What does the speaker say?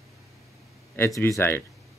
HB side.